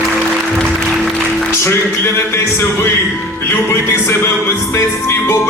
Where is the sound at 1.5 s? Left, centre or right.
Left.